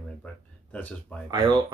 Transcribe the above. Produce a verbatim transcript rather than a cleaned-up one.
But that's just my opinion. I